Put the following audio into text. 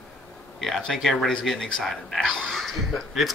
Yeah, I think everybody's getting excited now. It's